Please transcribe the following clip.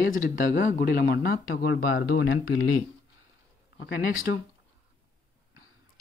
Aged ಇದ್ದಾಗ goodwill ಅಮೌಂಟ್ನ ತಗೊಳ್ಬಾರ್ದು, ನೆನಪಿರಲಿ. Okay, next.